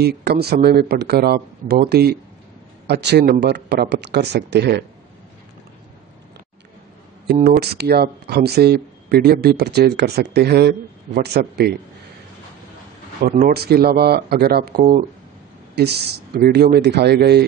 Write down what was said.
कम समय में पढ़कर आप बहुत ही अच्छे नंबर प्राप्त कर सकते हैं। इन नोट्स की आप हमसे PDF भी परचेज कर सकते हैं व्हाट्सएप पे। और नोट्स के अलावा अगर आपको इस वीडियो में दिखाए गए।